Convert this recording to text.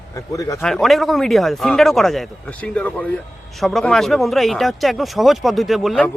করে গাছ। হ্যাঁ, অনেক রকম মিডিয়া হয়, সিন্ডারও করা যায় তো। সিন্ডারও করা যায়, সব রকম আসবে বন্ধুরা। এইটা হচ্ছে একদম সহজ পদ্ধতিতে বললেন।